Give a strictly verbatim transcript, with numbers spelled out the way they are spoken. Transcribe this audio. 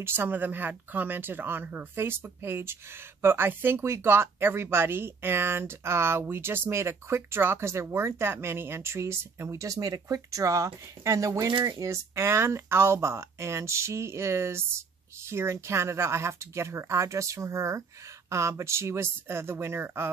Some of them had commented on her Facebook page, but I think we got everybody, and uh, we just made a quick draw because there weren't that many entries, and we just made a quick draw, and the winner is Ann Alba, and she is here in Canada. I have to get her address from her, uh, but she was uh, the winner of